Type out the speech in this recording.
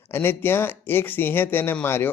અને ત્યાં એક સિંહે તેને માર્યો.